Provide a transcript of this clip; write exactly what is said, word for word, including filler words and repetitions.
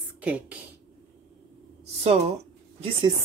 Cake. So this is.